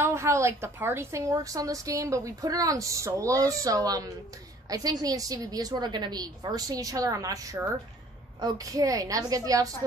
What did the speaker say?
Know how, like, the party thing works on this game, but we put it on solo, so, I think me and Stevie B's World are gonna be versing each other, I'm not sure. Okay, navigate the obstacles.